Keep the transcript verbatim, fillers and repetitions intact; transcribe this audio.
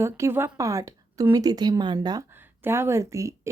किंवा पाट तुम्ही तिथे मांडा, त्यावरती.